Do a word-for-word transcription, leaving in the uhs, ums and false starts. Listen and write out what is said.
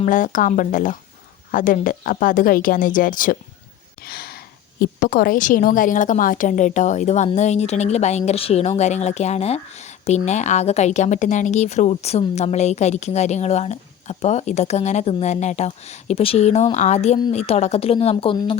നമ്മൾ കാമ്പുണ്ടല്ലോ, അതുണ്ട്. അപ്പോൾ അത് കഴിക്കാമെന്ന് വിചാരിച്ചു. ഇപ്പോൾ കുറേ ക്ഷീണവും കാര്യങ്ങളൊക്കെ മാറ്റമുണ്ട് കേട്ടോ. ഇത് വന്നു കഴിഞ്ഞിട്ടുണ്ടെങ്കിൽ ഭയങ്കര ക്ഷീണവും കാര്യങ്ങളൊക്കെയാണ്. പിന്നെ ആകെ കഴിക്കാൻ പറ്റുന്നതാണെങ്കിൽ ഈ ഫ്രൂട്ട്സും നമ്മളെ ഈ കരിക്കും കാര്യങ്ങളുമാണ്. അപ്പോൾ ഇതൊക്കെ അങ്ങനെ തിന്ന് തന്നെ കേട്ടോ. ഇപ്പോൾ ക്ഷീണവും ആദ്യം ഈ തുടക്കത്തിലൊന്നും നമുക്കൊന്നും.